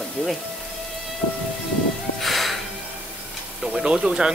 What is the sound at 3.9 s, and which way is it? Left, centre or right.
Speech, centre.